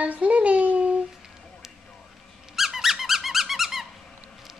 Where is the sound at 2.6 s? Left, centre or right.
Centre.